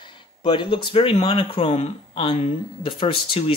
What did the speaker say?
But it looks very monochrome on the first two.